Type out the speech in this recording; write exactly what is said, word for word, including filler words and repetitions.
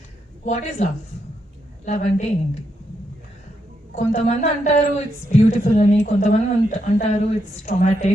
What is love? Love అంటే ఏంటి? కొంతమంది అంటారు it's beautiful అని, కొంతమంది అంట- అంటారు it's traumatic.